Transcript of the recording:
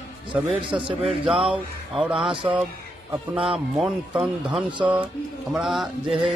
सबेर से सबेर जाउ और अहाँ सब अपना मन तन धन से हमरा जे है।